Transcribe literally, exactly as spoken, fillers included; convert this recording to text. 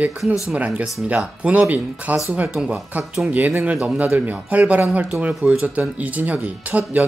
큰 웃음을 안겼습니다. 본업인 가수 활동과 각종 예능을 넘나들며 활발한 활동을 보여줬던 이진혁이 첫 연